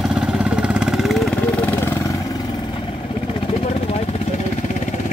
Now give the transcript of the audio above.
வாய்ப்பு.